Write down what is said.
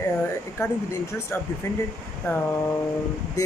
According to the interest of defendant, they